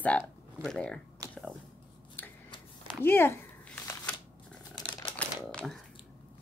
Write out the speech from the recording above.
That were there. So, yeah.